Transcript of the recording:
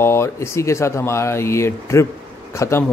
और इसी के साथ हमारा ये ट्रिप ख़त्म।